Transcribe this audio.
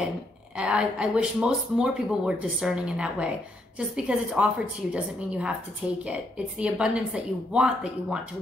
I wish more people were discerning in that way. Just because it's offered to you doesn't mean you have to take it. It's the abundance that you want to